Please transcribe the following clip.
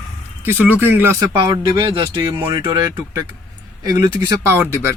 কিছু লুকিং গ্লাসে পাওয়ার দিবে, জাস্ট এই মনিটরে টুকটাক এগুলোতে কিছু পাওয়ার দিবে। আর।